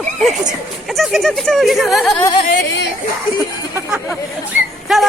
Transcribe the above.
Kecil, kecil, kecil, kecil.